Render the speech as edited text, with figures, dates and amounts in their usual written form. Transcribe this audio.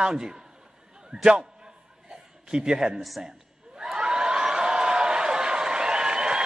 You. Don't keep your head in the sand.